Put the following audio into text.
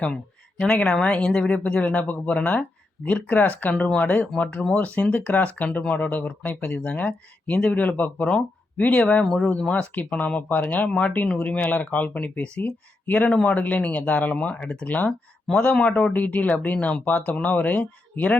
இன்னைக்கு நாம இந்த வீடியோ பதிவில் என்ன பார்க்க போகிறோன்னா, கிர் கிராஸ் கன்று மாடு மற்றும் ஒரு சிந்து கிராஸ் கன்று மாடோட விற்பனை பதிவு தாங்க இந்த வீடியோவில் பார்க்க போகிறோம். வீடியோவை முழுவதுமாக ஸ்கிப் பண்ணாமல் பாருங்கள். மாட்டின் உரிமையாளர் கால் பண்ணி பேசி இரண்டு மாடுகளையும் நீங்கள் தாராளமாக எடுத்துக்கலாம். மொதல் மாட்டோட டீட்டெயில் அப்படின்னு நாம் பார்த்தோம்னா, ஒரு இரண்டு